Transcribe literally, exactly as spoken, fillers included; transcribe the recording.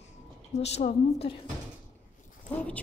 Зашла внутрь. Лавочка.